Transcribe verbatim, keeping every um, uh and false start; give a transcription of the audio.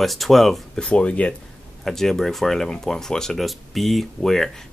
S twelve before we get a jailbreak for eleven point four. So just beware.